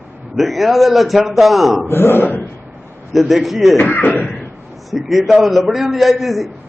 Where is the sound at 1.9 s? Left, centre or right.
Left.